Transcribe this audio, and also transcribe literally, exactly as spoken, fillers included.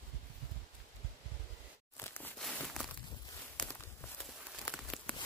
(no speech)